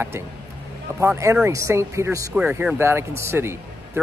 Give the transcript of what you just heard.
Upon entering St. Peter's Square here in Vatican City, there